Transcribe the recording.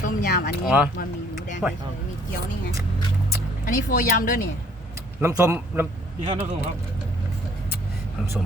ต้มยำอันนี้ อ๋อ มันมีหมูแดงเฉยๆมีเกี๊ยวนี่ไง อันนี้โฟยำด้วยนี่ น้ำส้มน้ำ นี่ครับน้ำส้มครับ น้ำส้ม